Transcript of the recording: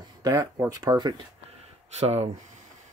That works perfect. So.